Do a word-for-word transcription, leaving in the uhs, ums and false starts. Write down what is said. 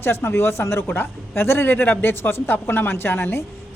చేస్తున్న వ్యూవర్స్ అందరూ కూడా weather related updates కోసం తప్పకుండా మన ఛానల్ని.